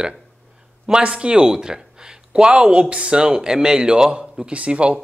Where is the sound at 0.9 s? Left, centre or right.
Right.